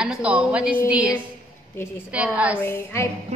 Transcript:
Ano to? What is this? This is Tell us. Orange. Ay,